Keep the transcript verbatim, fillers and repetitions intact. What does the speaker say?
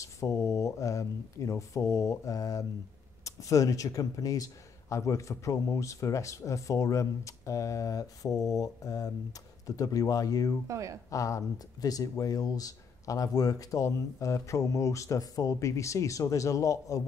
For um, you know, for um, furniture companies. I've worked for promos for S, uh, for um, uh, for um, the W R U Oh yeah. and Visit Wales, and I've worked on uh, promo stuff for B B C. So there's a lot of